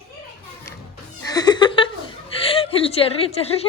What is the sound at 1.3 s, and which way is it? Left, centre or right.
Cat, centre.